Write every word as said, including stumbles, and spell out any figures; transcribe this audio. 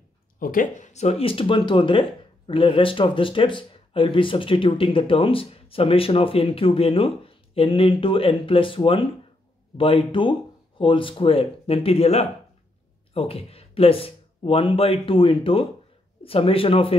Okay, so ಇಷ್ಟು ಬಂತು ಅಂದರೆ rest of the steps I will be substituting the terms. Summation of n cube ಏನು? N into n plus one by two whole square, ನೆನಪಿದೆಯಲ್ಲ? Okay, plus one by two into summation of.